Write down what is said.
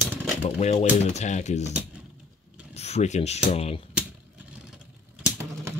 But Whaleway's attack is freaking strong.